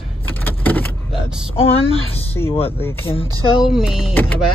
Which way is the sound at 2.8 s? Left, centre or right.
Centre.